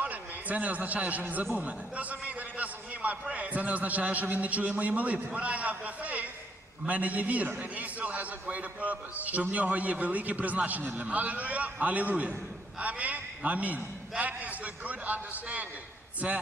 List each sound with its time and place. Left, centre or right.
0.0 s a man's voice: right